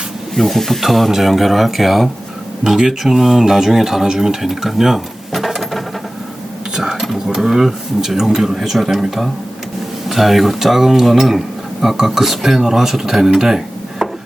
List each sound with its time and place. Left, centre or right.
0.3 s speech: centre
6.7 s a sound: centre
7.3 s speech: centre